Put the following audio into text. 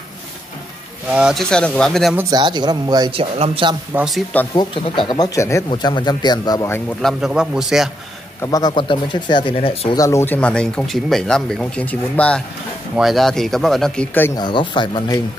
Chiếc xe được bán bên em mức giá chỉ có là 10 triệu 500, bao ship toàn quốc cho tất cả các bác, chuyển hết 100% tiền và bảo hành 1 năm cho các bác mua xe. Các bác quan tâm đến chiếc xe thì liên hệ số Zalo trên màn hình 0975 709 943. Ngoài ra thì các bác ấn đăng ký kênh ở góc phải màn hình.